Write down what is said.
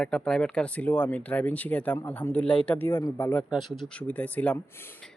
একটা private car ছিল, আমি ড্রাইভিং শিখাইতাম। আলহামদুলিল্লাহ এটা দিয়েও আমি ভালো একটা সুযোগ সুবিধায় ছিলাম।